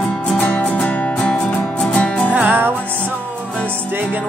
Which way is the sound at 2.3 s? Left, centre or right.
Right.